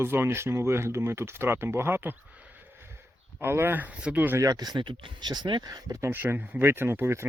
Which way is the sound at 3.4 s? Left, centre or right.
Right.